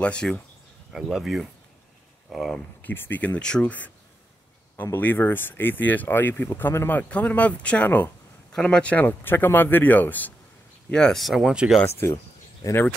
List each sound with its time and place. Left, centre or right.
0.0 s speech: centre
1.1 s speech: centre
2.8 s speech: left; by 3.7 s centre
4.9 s speech: left
10.9 s speech: centre
11.4 s speech: centre
11.8 s speech: left
12.6 s speech: left